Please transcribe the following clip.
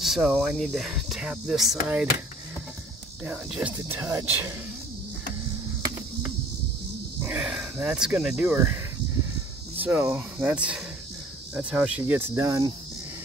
So I need to tap this side down just a touch. That's gonna do her. So that's how she gets done.